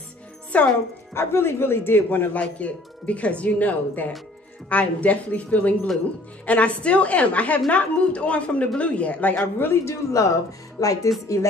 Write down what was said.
So I really, really did want to like it because you know that I am definitely feeling blue, and I still am. I have not moved on from the blue yet. Like, I really do love like this.